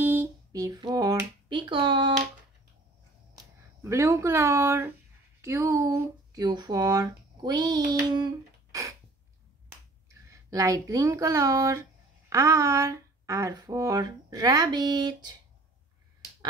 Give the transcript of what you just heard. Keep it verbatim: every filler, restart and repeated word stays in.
P for peacock. Blue color. Q, Q for queen. Light green color. R, R for rabbit.